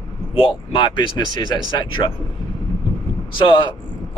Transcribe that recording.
what my business is, etc. So